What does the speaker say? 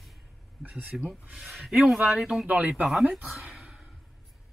Donc ça c'est bon. Et on va aller donc dans les paramètres.